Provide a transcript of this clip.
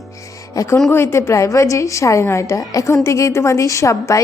এখন ঘড়িতে প্রায় বাজে 9:30। এখন থেকেই তোমাদের সবাই।